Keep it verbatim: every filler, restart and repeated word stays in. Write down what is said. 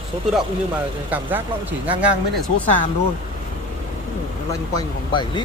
Số tự động nhưng mà cảm giác nó cũng chỉ ngang ngang với lại số sàn thôi. Loanh quanh khoảng bảy lít.